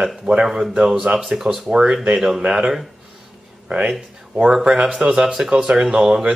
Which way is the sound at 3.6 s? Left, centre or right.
Right.